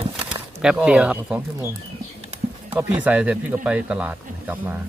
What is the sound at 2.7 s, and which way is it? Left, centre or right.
Speech, centre.